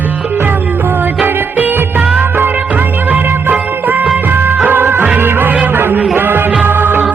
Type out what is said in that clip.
लंबोदर पीतांबर फणिवर बंधना, फणिवर बंधना.